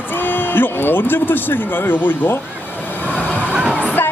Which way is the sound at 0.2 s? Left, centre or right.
Left.